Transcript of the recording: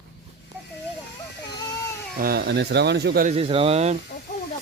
હા, અને શ્રવણ શું કરે છે? શ્રવણ?